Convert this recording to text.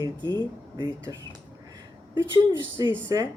Sevgiyi büyütür. Üçüncüsü ise.